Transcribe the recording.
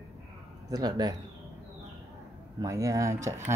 Rất là đẹp. Máy chạy.